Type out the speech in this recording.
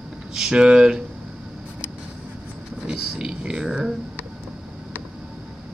It should, let me see here.